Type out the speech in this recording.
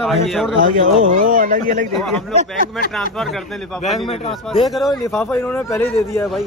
छोड़ दो। आ गया। ओहो, अलग ही अलग दे दिया। हम लोग बैंक में ट्रांसफर करते हैं, लिफाफा बैंक में ट्रांसफर। देख रहे हो, लिफाफा इन्होंने पहले ही दे दिया है भाई।